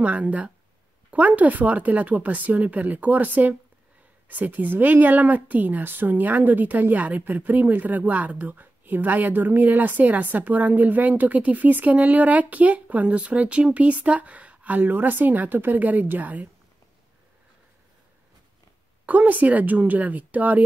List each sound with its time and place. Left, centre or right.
0.0 s speech: right
14.8 s speech: right
19.0 s speech: right